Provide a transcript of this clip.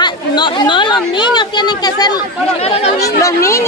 No, no, los niños tienen que ser, los niños.